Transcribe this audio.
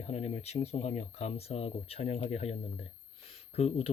하나님을 칭송하며 감사하고 찬양하게 하였는데 그.